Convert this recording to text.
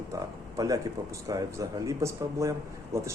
Так. Поляки пропускають взагалі без проблем. Латиші.